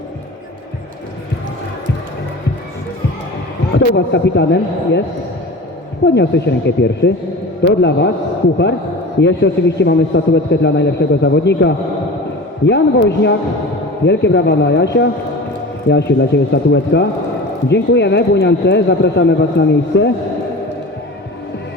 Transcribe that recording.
Kto u Was kapitanem jest? Podniosłeś rękę pierwszy. To dla Was puchar. I jeszcze oczywiście mamy statuetkę dla najlepszego zawodnika. Jan Woźniak. Wielkie brawa dla Jasia. Jasiu, dla Ciebie statuetka. Dziękujemy Błoniance, zapraszamy Was na miejsce.